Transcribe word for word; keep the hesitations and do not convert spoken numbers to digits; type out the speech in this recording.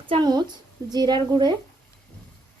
চামচ জিরার গুঁড়ে।